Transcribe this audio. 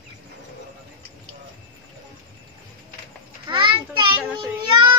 Hantay ninyo.